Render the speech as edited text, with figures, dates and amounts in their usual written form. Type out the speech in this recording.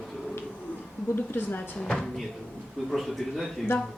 Буду признательна. Нет, вы просто передайте. Да.